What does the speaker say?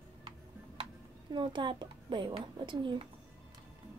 Not that. Wait, what? What's in here?